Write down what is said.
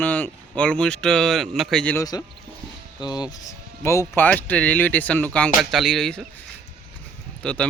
Almost નખાઈ ગયેલો છે. તો બહુ ફાસ્ટ રેલવે સ્ટેશનનું કામકાજ ચાલી રહ્યું છે. તો તમે.